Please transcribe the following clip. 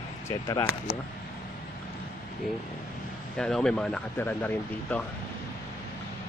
Etc. No? Okay. Yan, oh, may mga nakatira na rin dito.